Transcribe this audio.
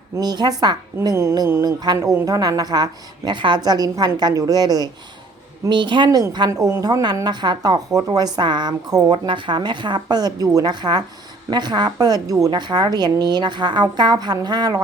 มีแค่สัก1,000 องค์เท่านั้นนะคะ แม่ค้าจะลิ้นพันกันอยู่เรื่อยเลย มีแค่ 1,000 องค์เท่านั้นนะคะ ต่อโค้ดรวย 3 โค้ดนะคะ แม่ค้าเปิดอยู่นะคะ แม่ค้าเปิดอยู่นะคะ เหรียญนี้นะคะ เอา 9,500